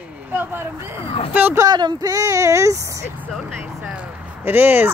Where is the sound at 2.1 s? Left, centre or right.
Right.